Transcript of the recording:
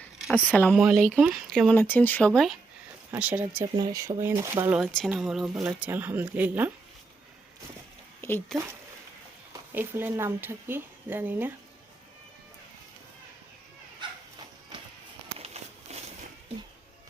আসসালামু আলাইকুম, কেমন আছেন সবাই? আশা রাখছি আপনারা সবাই অনেক ভালো আছেন, আমরাও ভালো আছি আলহামদুলিল্লাহ। এই তো এই ফুলের নামটা কি জানি না।